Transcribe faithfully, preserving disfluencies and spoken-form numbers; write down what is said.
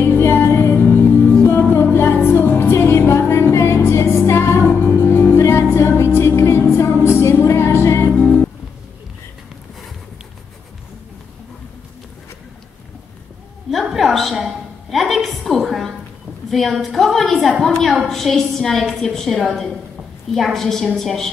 Wiary, bo po placu, gdzie niebawem będzie stał, pracowicie kręcą się murarze. No proszę, Radek Skucha. Wyjątkowo nie zapomniał przyjść na lekcję przyrody. Jakże się cieszę.